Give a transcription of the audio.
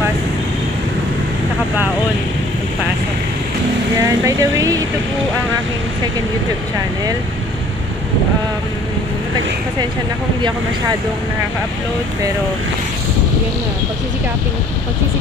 Saka baon pagpasok. Yan. By the way, ito po ang aking second YouTube channel. Pasensya na kung hindi ako masyadong nakaka-upload, pero yun nga, pagsisikapin.